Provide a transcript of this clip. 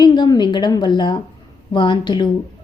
gum మింగడం వల్ల వాంతులు,